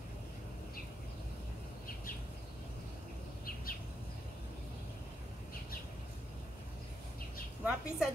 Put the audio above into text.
वापिस आ।